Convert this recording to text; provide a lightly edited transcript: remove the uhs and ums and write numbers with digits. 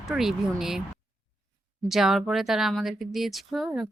Review নিয়ে। যাওয়ার পরে তারা আমাদেরকে দিয়েছিল।